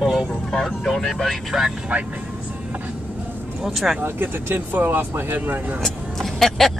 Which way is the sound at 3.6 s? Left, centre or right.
Centre.